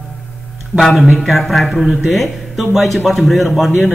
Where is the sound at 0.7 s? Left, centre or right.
Left.